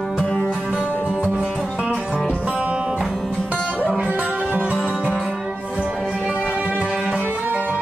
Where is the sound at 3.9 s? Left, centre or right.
Right.